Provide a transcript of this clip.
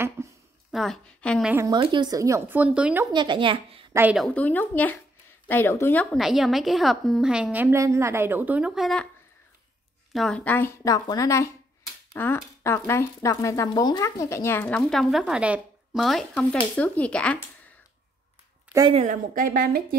Rồi, hàng này hàng mới chưa sử dụng, full túi nút nha cả nhà. Đầy đủ túi nút nha. Đầy đủ túi nút, nãy giờ mấy cái hộp hàng em lên là đầy đủ túi nút hết á. Rồi, đây, đọt của nó đây. Đó, đọt đây, đọt này tầm 4H nha cả nhà, lóng trong rất là đẹp, mới, không trầy xước gì cả. Cây này là một cây 3,9 m.